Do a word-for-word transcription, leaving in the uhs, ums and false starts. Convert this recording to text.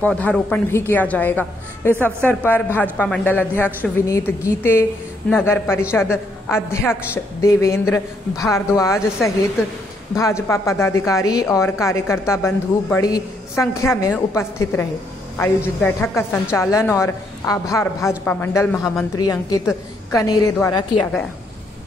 पौधारोपण भी किया जाएगा। इस अवसर पर भाजपा मंडल अध्यक्ष विनीत गीते, नगर परिषद अध्यक्ष देवेंद्र भारद्वाज सहित भाजपा पदाधिकारी और कार्यकर्ता बंधु बड़ी संख्या में उपस्थित रहे। आयोजित बैठक का संचालन और आभार भाजपा मंडल महामंत्री अंकित कनेरे द्वारा किया गया।